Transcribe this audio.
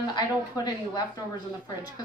I don't put any leftovers in the fridge because